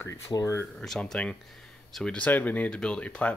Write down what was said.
Floor or something. So we decided we needed to build a platform.